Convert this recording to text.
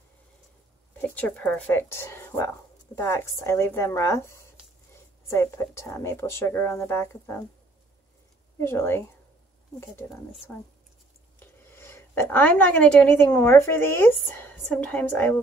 Picture perfect. Well, the backs, I leave them rough because I put maple sugar on the back of them. Usually. I think I did on this one. But I'm not going to do anything more for these. Sometimes I will